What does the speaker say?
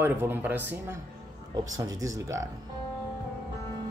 O volume para cima, opção de desligar.